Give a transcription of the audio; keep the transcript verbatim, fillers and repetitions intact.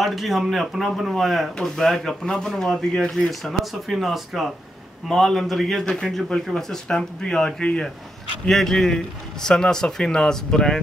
जी हमने अपना बनवाया है और बैग अपना बनवा दिया है जी सना सफीनाज का। माल अंदर ये देखें जी, बल्कि वैसे स्टैंप भी आ गई है। ये जी सना सफीनाज ब्रांड।